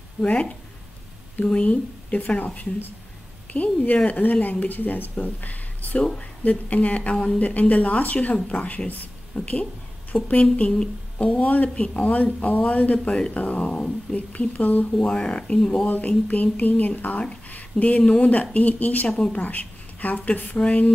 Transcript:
Red, green, different options. Okay, there are other languages as well. So in the last you have brushes. Okay, for painting, all the people who are involved in painting and art, they know the each type of brush have different.